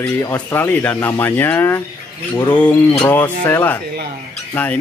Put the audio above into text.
Dari Australia dan namanya burung Rosella. Nah, ini